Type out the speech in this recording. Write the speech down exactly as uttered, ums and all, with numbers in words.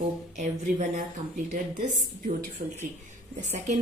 Hope everyone are completed this beautiful tree. The second